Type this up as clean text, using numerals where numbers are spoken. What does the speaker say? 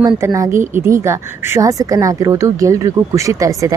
ಶ್ರೀಮಂತನಾಗಿ ಇದೀಗ ಶಾಸಕನಾಗಿರೋದು ಎಲ್ರಿಗೂ ಖುಷಿ ತರಿಸಿದೆ.